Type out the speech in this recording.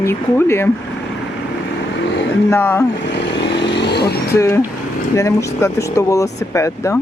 Кулі на от, я не можу сказати, що велосипед, да?